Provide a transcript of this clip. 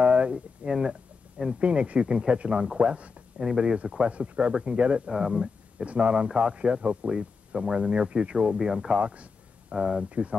In Phoenix, you can catch it on Qwest. Anybody who's a Qwest subscriber can get it. It's not on Cox yet. Hopefully, somewhere in the near future, it will be on Cox. Tucson.